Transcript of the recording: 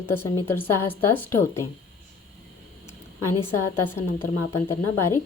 तसं मी तर 6 तास ठेवते आणि 6 तासानंतर मग आपण त्यांना बारीक.